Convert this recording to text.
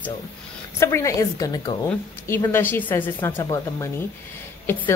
So Sabrina is gonna go, even though she says it's not about the money. It's still